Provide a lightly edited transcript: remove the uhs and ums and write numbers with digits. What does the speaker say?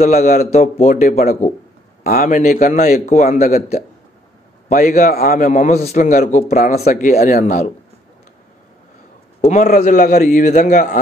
గారితో పోటీ పడకు, ఆమె నీకన్నా ఎక్కువ అందగత్తె, పైగా ఆమె మొహమ్మద్ అస్లం గారికి ప్రాణసఖి అని అన్నారు. ఉమర్ రజల్లా గారు ఈ విధంగా